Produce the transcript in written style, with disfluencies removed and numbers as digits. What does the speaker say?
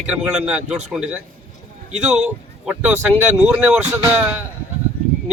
ಕಾರ್ಯಕ್ರಮಗಳನ್ನು ಜೋಡಿಸ್ಕೊಂಡಿದೆ. ಇದು ಒಟ್ಟು ಸಂಘ 100ನೇ ವರ್ಷದ.